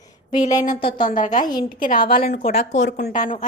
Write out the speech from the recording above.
వీలైనంత తొందరగా ఇంటికి రావాలని కూడా కోరుకుంటాను.